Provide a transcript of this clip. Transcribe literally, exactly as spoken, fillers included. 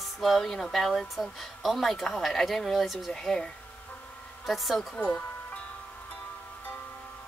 Slow, you know, ballad song. Oh my god, I didn't realize it was her hair. That's so cool.